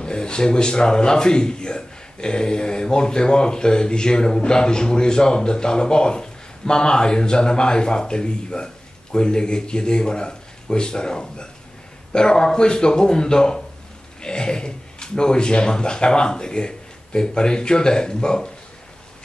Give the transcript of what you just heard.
Sequestrare la figlia, molte volte dicevano buttateci pure i soldi a tale posto, ma mai, non si hanno mai fatte vive quelle che chiedevano questa roba. Però a questo punto noi siamo andati avanti che per parecchio tempo.